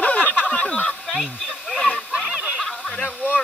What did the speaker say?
That water.